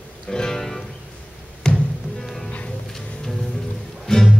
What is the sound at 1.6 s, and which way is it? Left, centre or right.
Music, left.